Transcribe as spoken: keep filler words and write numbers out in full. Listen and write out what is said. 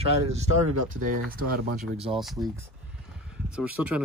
Tried it, it started up today and it still had a bunch of exhaust leaks. So we're still trying to